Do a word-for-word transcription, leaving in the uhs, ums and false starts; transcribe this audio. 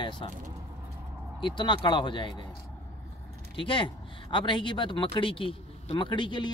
ऐसा इतना कड़ा हो जाएगा, ठीक है। अब रहेगी बात मकड़ी की, तो मकड़ी के लिए।